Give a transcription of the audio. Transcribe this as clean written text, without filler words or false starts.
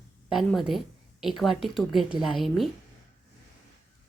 पॅनमध्ये एक वाटी तूप घेतलेलं आहे मी.